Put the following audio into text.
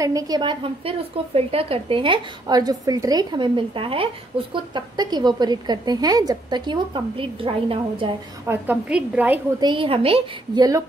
करने के बाद हम फिर उसको फिल्टर करते हैं और जो फिल्ट्रेट हमें मिलता है उसको तब तक इवोपरेट करते हैं जब तक कि वो कंप्लीट ड्राई ना हो जाए। और कंप्लीट ड्राई होते ही हमें येलो